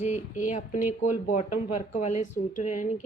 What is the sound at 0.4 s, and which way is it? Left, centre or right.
A woman's voice, left.